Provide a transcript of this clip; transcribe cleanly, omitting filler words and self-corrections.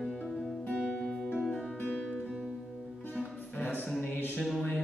Fascination with.